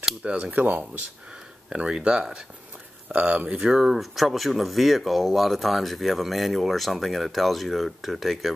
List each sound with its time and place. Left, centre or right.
0.2 s speech: right
0.5 s speech: right
1.7 s speech: centre
3.5 s speech: centre